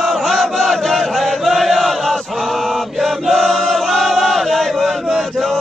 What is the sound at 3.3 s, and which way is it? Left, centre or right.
Choir, centre.